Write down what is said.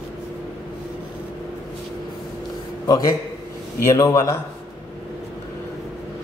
Okay, yellow वाला।